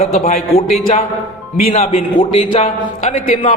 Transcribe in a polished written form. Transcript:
ભરતભાઈ કોટેચા, બીનાબેન કોટેચા અને તેમના